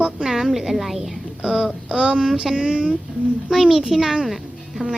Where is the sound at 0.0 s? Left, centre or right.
Centre.